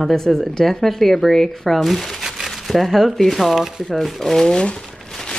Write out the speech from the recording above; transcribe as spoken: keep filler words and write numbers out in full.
Now this is definitely a break from the healthy talk because oh